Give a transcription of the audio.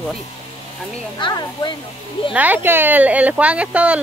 Sí, amigos. Ah, bueno. No, es que el Juan es todo.